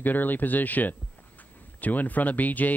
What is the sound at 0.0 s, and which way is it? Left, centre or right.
Speech, left.